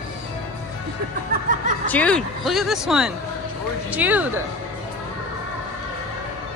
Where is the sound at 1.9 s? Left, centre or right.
Centre.